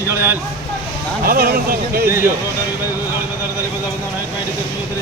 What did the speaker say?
હાલ.